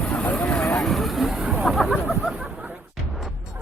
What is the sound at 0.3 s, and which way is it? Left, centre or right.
Vehicle, left.